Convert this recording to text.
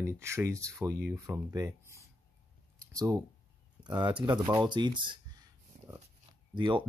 It trades for you from there. So I think that's about it. The